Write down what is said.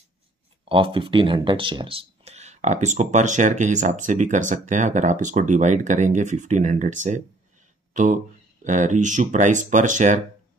of 1500 shares. आप इसको पर शेयर के हिसाब से भी कर सकते हैं। अगर आप इसको डिवाइड करेंगे 1500 से तो रीइश्यू प्राइस पर शेयर।